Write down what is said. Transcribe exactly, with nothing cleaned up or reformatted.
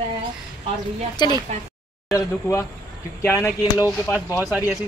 और भैया चलिए। ज़्यादा दुख हुआ क्योंकि क्या है ना कि इन लोगों के पास बहुत सारी ऐसी।